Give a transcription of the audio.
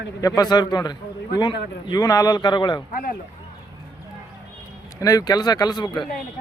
70,000 ತೊಗೊಂಡ್ರಿ. ಇವನ್ ಹಾಲಲ್ಲಿ ಕರಗಳು. ಹಾಲಲ್ಲು. ಇನ್ನು ಇವು ಕೆಲಸ ಕಲಿಸ್ಬೇಕು. ಇಲ್ಲ.